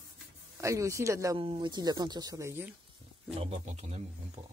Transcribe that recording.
Ah, lui aussi, il a de la moitié de la peinture sur la gueule. Ah bah, quand on aime, on aime pas.